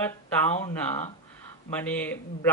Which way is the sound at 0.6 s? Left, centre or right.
Centre.